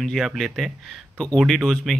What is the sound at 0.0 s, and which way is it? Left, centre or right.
Speech, centre.